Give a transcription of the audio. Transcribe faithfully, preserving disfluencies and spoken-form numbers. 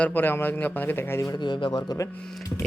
তারপরে আমরা কিন্তু আপনাদেরকে দেখাই দিব এটা কীভাবে ব্যবহার করবেন।